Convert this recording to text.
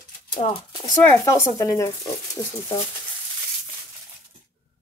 Oh, I swear I felt something in there. Oh, this one fell.